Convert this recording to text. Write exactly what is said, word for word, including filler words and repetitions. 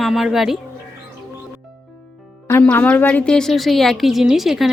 মামার বাড়ি। আর মামার বাড়িতে এসেও সেই একই জিনিস, এখানে।